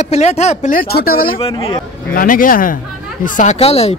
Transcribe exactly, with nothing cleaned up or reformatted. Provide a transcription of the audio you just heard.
Plate है, plate छोटा वाला भी है, लाने गया है। ये साकल है।